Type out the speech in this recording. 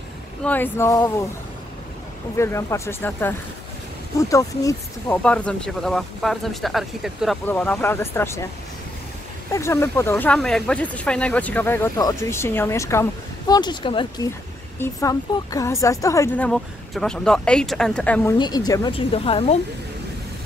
No i znowu uwielbiam patrzeć na te budownictwo. Bardzo mi się podoba, bardzo mi się ta architektura podoba, naprawdę strasznie. Także my podążamy. Jak będzie coś fajnego, ciekawego, to oczywiście nie omieszkam włączyć kamerki i Wam pokazać. Do H&M-u, przepraszam, do H&M-u nie idziemy, czyli do H&M-u.